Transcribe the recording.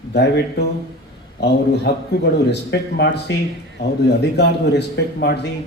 ದಯವಿಟ್ಟು ಅವರು ಹಕ್ಕುಗಳು ರೆಸ್ಪೆಕ್ಟ್ ಮಾಡಿಸಿ, ಅವ್ರ ಅಧಿಕಾರದ ರೆಸ್ಪೆಕ್ಟ್ ಮಾಡಿಸಿ.